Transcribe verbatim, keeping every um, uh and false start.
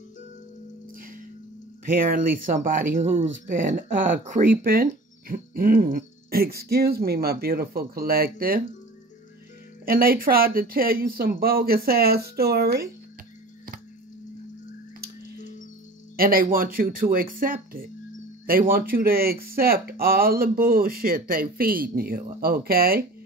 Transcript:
Apparently somebody who's been uh, creeping. Excuse me, my beautiful collective. And they tried to tell you some bogus ass story. And they want you to accept it. They want you to accept all the bullshit they feeding you, okay?